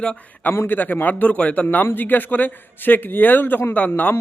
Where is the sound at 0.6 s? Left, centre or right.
Left.